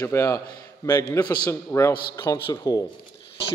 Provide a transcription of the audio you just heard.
Of our magnificent Ralph's Concert Hall.